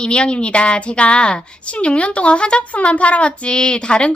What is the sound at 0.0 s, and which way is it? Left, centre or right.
A woman's voice, left.